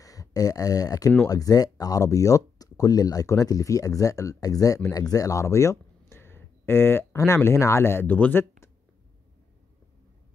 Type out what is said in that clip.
اكنه أجزاء عربيات، كل الايقونات اللي فيه أجزاء من أجزاء العربية. هنعمل هنا على deposit.